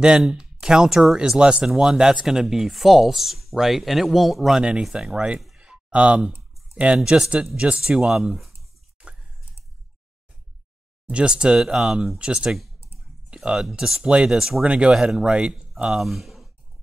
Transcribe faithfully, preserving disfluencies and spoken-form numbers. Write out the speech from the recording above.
Then counter is less than one, that's gonna be false, right? And it won't run anything, right? Um, and just to, just to, um, just to, um, just to uh, display this, we're gonna go ahead and write um,